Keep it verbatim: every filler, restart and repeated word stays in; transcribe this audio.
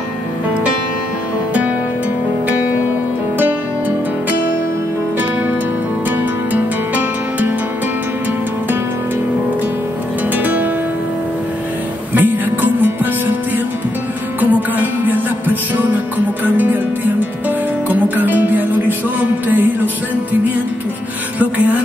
Mira cómo pasa el tiempo, cómo cambian las personas, cómo cambia el tiempo, cómo cambia el horizonte y los sentimientos, lo que